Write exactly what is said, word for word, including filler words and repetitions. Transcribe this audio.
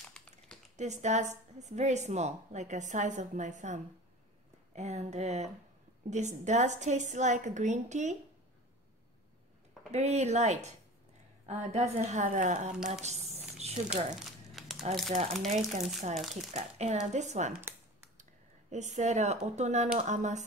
This does, it's very small, like the size of my thumb. And uh, this does taste like green tea. Very light. Uh, doesn't have a, a much sugar as the American style Kit Kat. And uh, this one, it said uh, 大人の甘さ。